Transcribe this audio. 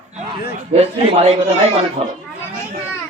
বেশি মালাই কথা নাই, অনেক ভালো।